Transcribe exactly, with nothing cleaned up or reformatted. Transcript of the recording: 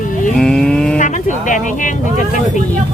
อืม ถ้ามันถึงแดดแห้งๆถึงจะเป็นสี